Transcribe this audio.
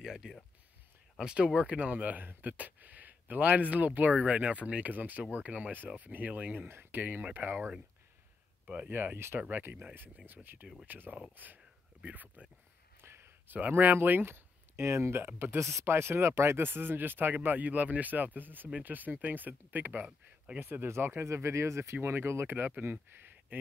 The idea. I'm still working on the line is a little blurry right now for me because I'm still working on myself and healing and gaining my power. But yeah, you start recognizing things once you do, which is always a beautiful thing. So I'm rambling, but this is spicing it up, right? This isn't just talking about you loving yourself. This is some interesting things to think about. Like I said, there's all kinds of videos if you want to go look it up and